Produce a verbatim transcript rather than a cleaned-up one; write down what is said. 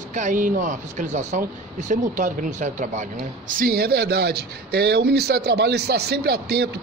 Cair na fiscalização e ser multado pelo Ministério do Trabalho, né? Sim, é verdade. É, o Ministério do Trabalho está sempre atento.